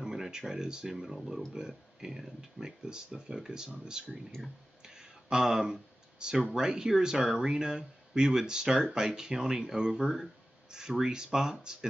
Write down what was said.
I'm going to try to zoom in a little bit and make this the focus on the screen here. So right here is our arena. We would start by counting over 3 spots.